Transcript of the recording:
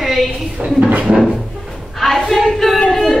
I said.